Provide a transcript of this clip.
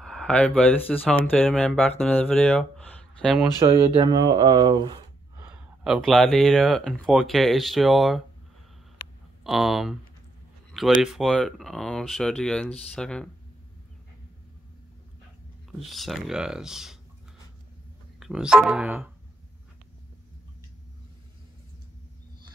Hi everybody, this is Home Theater Man back with another video. Today I'm going to show you a demo of Gladiator in 4K HDR. Get ready for it. I'll show it to you guys in just a second. Just a second, guys. Give me a second here.